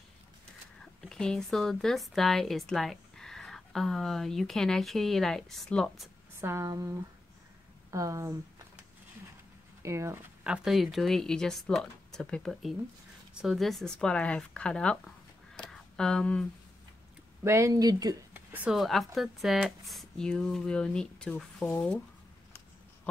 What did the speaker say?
Okay, so this die is like you can actually like slot some, you know, after you do it, you just slot the paper in. So this is what I have cut out. When you do so, after that you will need to fold.